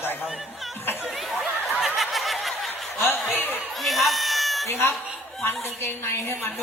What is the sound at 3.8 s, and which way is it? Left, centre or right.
Cat, centre.